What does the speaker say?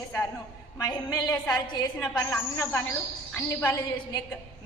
సార్ను మా MLA sir చేసిన పనులు, అన్న పనులు, అన్ని పనులు చేసిన.